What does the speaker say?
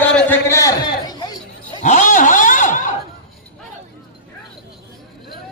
గారు చెక్కినారు. ఆహా!